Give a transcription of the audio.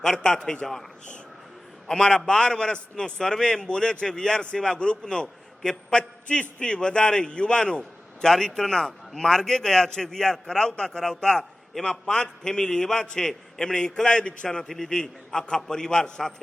કરતા થઈ જવાના છે. અમારા 12 વર્ષનો સર્વે એમ બોલે છે વીઆર સેવા ગ્રુપનો કે 25થી વધારે યુવાનો ચારિત્રના માર્ગે ગયા છે વીઆર કરાવતા કરાવતા. એમાં 5 ફેમિલી એવા છે, એમણે એકલાએ દીક્ષા નથી લીધી, આખા પરિવાર સાથે.